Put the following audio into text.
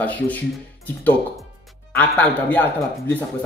Sur TikTok. Attal, Gabriel Attal a publié sa prestation.